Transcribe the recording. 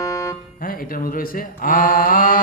হ্যাঁ, এটার মধ্যে রয়েছে আ।